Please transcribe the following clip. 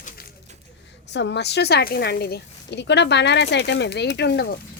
So must satin అండి ఇది. ఇది కూడా బనారస్ ఐటమే, వెయిట్ ఉండవు.